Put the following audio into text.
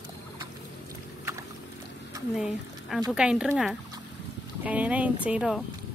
नै आंथ' गायनो रोङा, गायनाय नायनोसै र'।